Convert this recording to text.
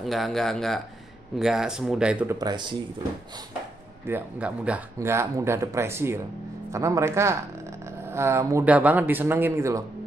Nggak semudah itu depresi gitu loh. Ya, nggak mudah depresi gitu. Karena mereka mudah banget disenengin gitu loh.